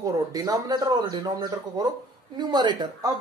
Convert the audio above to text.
करो डिनोमिनेटर और डिनोमिनेटर को करो न्यूमरेटर। अब।